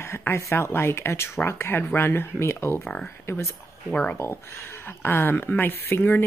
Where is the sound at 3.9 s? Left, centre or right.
Centre.